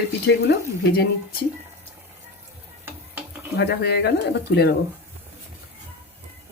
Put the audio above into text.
পিঠেগুলো ভেজে নিচ্ছি, ভাজা হয়ে গেল, এবার তুলে নেবো।